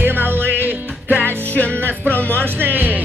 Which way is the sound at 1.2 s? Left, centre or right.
Left.